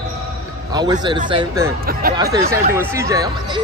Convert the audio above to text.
I always say the same thing. I say the same thing with CJ. I'm like,